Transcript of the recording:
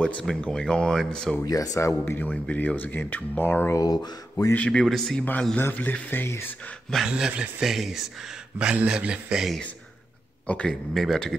What's been going on. So yes, I will be doing videos again tomorrow where you should be able to see my lovely face, my lovely face, my lovely face. Okay, maybe I took it.